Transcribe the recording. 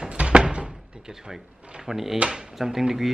I think it's like 28 something degrees.